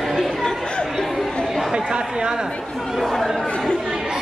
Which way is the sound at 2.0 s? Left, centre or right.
Right.